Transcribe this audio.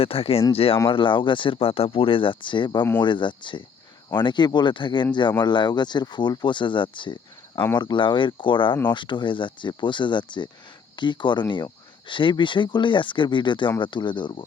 থাকেন যে আমার লাউ গাছের পাতা পুড়ে যাচ্ছে বা মরে যাচ্ছে। অনেকেই বলে থাকেন যে আমার লাউ গাছের ফুল পচে যাচ্ছে, আমার লাউয়ের কড়া নষ্ট হয়ে যাচ্ছে, পচে যাচ্ছে, কি করণীয়? সেই বিষয়গুলোই আজকের ভিডিওতে আমরা তুলে ধরব।